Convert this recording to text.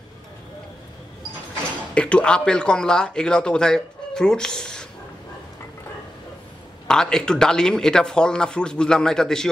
একটু আপেল কমলা, এগুলো তো বোধহয় ফ্রুটস। আর একটু ডালিম, এটা ফল না ফ্রুটস বুঝলাম না, এটা দেশীয়।